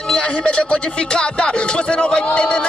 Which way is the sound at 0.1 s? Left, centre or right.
Left.